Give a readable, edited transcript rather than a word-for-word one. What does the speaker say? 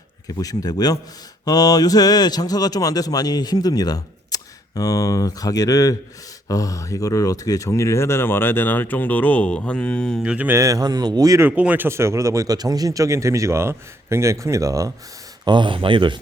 이렇게 보시면 되고요. 요새 장사가 좀 안 돼서 많이 힘듭니다. 가게를 이거를 어떻게 정리를 해야 되나 말아야 되나 할 정도로 요즘에 한 5일을 꽁을 쳤어요. 그러다 보니까 정신적인 데미지가 굉장히 큽니다. 많이들.